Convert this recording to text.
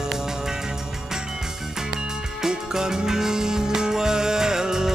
O caminho é ela.